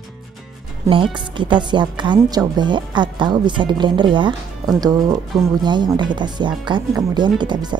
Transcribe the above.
Next, kita siapkan cobek atau bisa di blender ya untuk bumbunya yang udah kita siapkan. Kemudian kita bisa